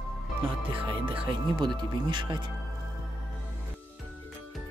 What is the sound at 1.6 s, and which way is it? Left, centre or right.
Speech, right.